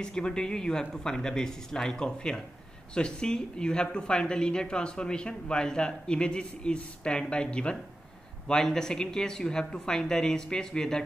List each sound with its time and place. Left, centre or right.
0.0 s speech: centre